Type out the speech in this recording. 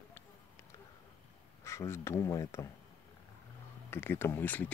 Щось думає там. Какие-то мысли.